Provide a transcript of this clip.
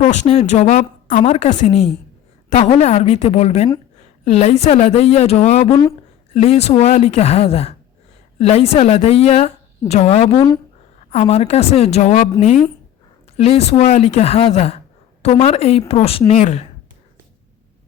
প্রশ্নের জবাব আমার কাছে নেই, তাহলে আরবিতে বলবেন লাইসা লাদাইয়া জওয়াবুন লি সুয়ালিকা হাযা। লাইসা লাদাইয়া জওয়াবুন, আমার কাছে জবাব নেই, লি সুয়ালিকা হাযা, তোমার এই প্রশ্নের।